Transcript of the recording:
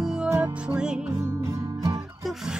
are plain. The